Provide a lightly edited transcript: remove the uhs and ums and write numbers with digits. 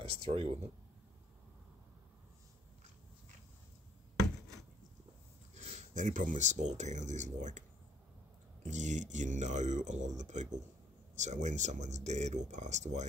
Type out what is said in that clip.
Three, wouldn't it? The only problem with small towns is like you know a lot of the people. So when someone's dead or passed away,